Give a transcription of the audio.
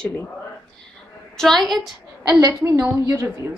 Try it and let me know your reviews.